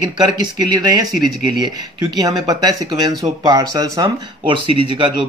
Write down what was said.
कर किसके लिए रहे हैं, सीरीज के लिए, क्योंकि हमें पता है sequence of partial sum और सीरीज का जो।